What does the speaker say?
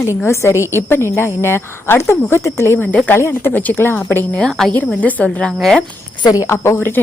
சரி இப்ப நின்றா என்ன, அடுத்த முகூர்த்தத்திலே வந்து கல்யாணத்தை வச்சுக்கலாம் அப்படின்னு ஐயர் வந்து சொல்றாங்க. சரி அப்போ ஒரு